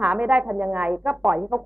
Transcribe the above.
หาไม่ได้ทำยังไง ก็ปล่อยให้เขา